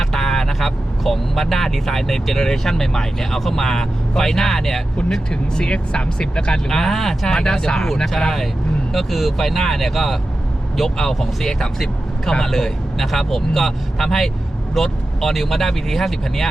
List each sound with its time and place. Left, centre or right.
0.0 s speech: centre
5.3 s speech: left
6.7 s speech: centre
7.3 s speech: centre
8.9 s speech: centre